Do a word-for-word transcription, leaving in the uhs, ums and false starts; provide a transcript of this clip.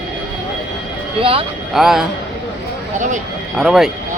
ఆ, అరవై. అరవై.